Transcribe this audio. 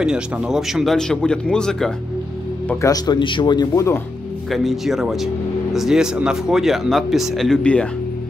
Конечно, но в общем дальше будет музыка. Пока что ничего не буду комментировать. Здесь на входе надпись «Любе».